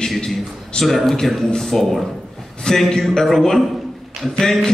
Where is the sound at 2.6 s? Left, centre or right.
Left.